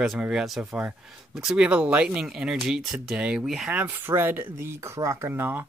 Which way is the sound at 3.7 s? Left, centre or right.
Right.